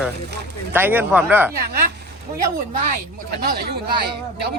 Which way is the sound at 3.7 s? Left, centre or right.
Right.